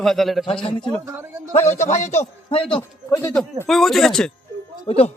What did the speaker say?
ভাই, তাহলে এটা ভাই সামনে ছিল। ভাই, ওই তো, ভাই, ওই তো, ভাই, ওই তো, ওই তো, ওই তো। ওই তো যাচ্ছে। ওই তো।